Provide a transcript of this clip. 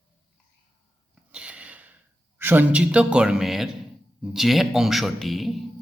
সঞ্চিত কর্মের যে অংশটি।